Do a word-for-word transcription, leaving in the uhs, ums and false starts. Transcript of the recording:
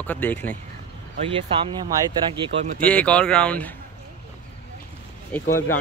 देख लें। और ये सामने हमारी तरह की एक और ये एक और ग्राउंड, एक और ग्राउंड।